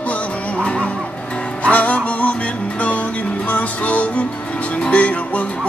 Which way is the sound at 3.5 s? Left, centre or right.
Left.